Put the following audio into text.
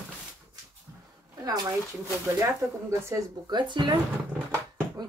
Îl am aici într-o găleată, cum găsesc bucățile.